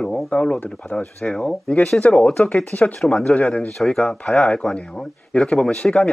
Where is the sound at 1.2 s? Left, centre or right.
Centre.